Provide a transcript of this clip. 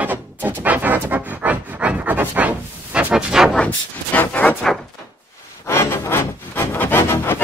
To buy Philip on the sky. That's what Dad wants. Philip. And then.